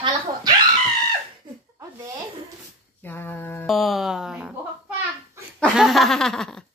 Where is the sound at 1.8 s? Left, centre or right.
Centre.